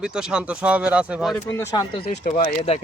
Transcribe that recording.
তো শান্ত স্বভাবের আছে ভাই। পরিপূর্ণ শান্তশিষ্ট ভাই, এ দেখেন।